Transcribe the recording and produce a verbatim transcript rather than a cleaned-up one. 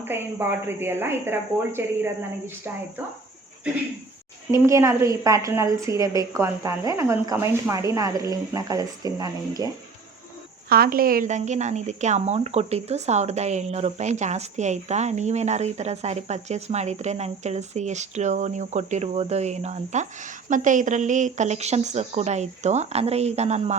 ಕೈಯಿಂದ ಬಾರ್ಡ್ರ್ ಇದೆಯಲ್ಲ, ಈ ಥರ ಗೋಲ್ಡ್ ಜರಿ ಇರೋದು ನನಗೆ ಇಷ್ಟ ಆಯಿತು. ನಿಮಗೇನಾದರೂ ಈ ಪ್ಯಾಟ್ರನಲ್ಲಿ ಸೀರೆ ಬೇಕು ಅಂತ ಅಂದರೆ ನಂಗೊಂದು ಕಮೆಂಟ್ ಮಾಡಿ, ನಾನು ಅದ್ರ ಲಿಂಕ್ನ ಕಳಿಸ್ತೀನಿ ನಾನು ನಿಮಗೆ. ಆಗಲೇ ಹೇಳ್ದಂಗೆ ನಾನು ಇದಕ್ಕೆ ಅಮೌಂಟ್ ಕೊಟ್ಟಿದ್ದು ಸಾವಿರದ ಏಳ್ನೂರು ರೂಪಾಯಿ. ಜಾಸ್ತಿ ಆಯಿತಾ? ನೀವೇನಾದ್ರು ಈ ಥರ ಸ್ಯಾರಿ ಪರ್ಚೇಸ್ ಮಾಡಿದರೆ ನಂಗೆ ತಿಳಿಸಿ, ಎಷ್ಟು ನೀವು ಕೊಟ್ಟಿರ್ಬೋದು ಏನೋ ಅಂತ. ಮತ್ತು ಇದರಲ್ಲಿ ಕಲೆಕ್ಷನ್ಸ್ ಕೂಡ ಇತ್ತು. ಅಂದರೆ ಈಗ ನಾನು.